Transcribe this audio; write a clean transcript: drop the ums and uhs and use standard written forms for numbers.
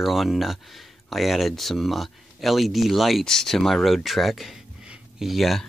On, I added some LED lights to my Roadtrek. Yeah.